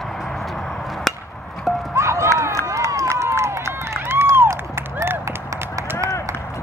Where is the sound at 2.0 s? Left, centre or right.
Right.